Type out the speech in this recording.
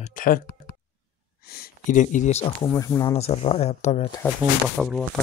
الحال. إذا إلياس أخوماش من العناصر الرائعة بطبيعة الحال في المنتخب الوطني.